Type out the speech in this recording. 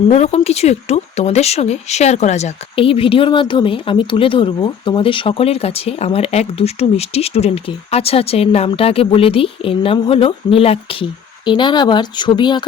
অন্যরকম কিছু একটু তোমাদের সঙ্গে শেয়ার করা যাক। এই ভিডিওর মাধ্যমে আমি তুলে ধরবো তোমাদের সকলের কাছে আমার এক দুষ্টু মিষ্টি স্টুডেন্টকে। আচ্ছা, এর নামটা আগে বলে দিই। এর নাম হলো নীলাক্ষী। এনার আবার ছবি আঁকা।